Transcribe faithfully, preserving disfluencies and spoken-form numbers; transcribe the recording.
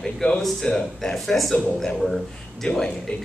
It goes to that festival that we're doing. It